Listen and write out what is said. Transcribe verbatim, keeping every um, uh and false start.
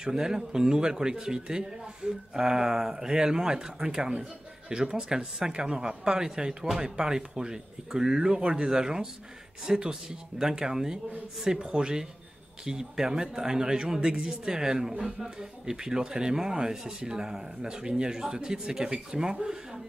Pour une nouvelle collectivité à réellement être incarnée. Et je pense qu'elle s'incarnera par les territoires et par les projets. Et que le rôle des agences, c'est aussi d'incarner ces projets qui permettent à une région d'exister réellement. Et puis l'autre élément, et Cécile l'a souligné à juste titre, c'est qu'effectivement,